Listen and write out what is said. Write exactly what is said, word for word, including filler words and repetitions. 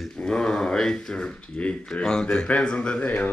No, no, eight thirty, eight thirty. Okay. Depends on the day.